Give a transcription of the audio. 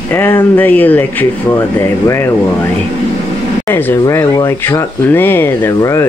And they electrify their railway. There's a railway truck near the road.